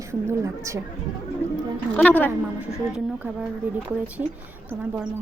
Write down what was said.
সুন্দর লাগছে। আর মামা শ্বশুরের জন্য খাবার রেডি করেছি। তোমার বড়।